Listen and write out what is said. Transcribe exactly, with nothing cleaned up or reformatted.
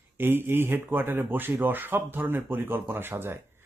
এই এই হেডকোয়ার্টারে বসেই র সব ধরনের পরিকল্পনা সাজায়।